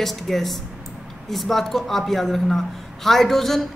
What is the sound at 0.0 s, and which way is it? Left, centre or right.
A man's voice, centre.